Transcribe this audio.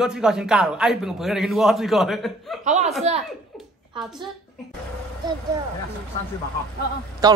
我水果先加落，啊，彼边有朋友来去我水果。好不好吃？好吃。这个。上去吧哈。哦哦。到。